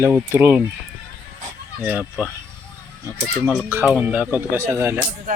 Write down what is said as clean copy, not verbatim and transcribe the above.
उतरून. हे आता तुम्हाला खाऊन दाखवतो कशा झाल्या.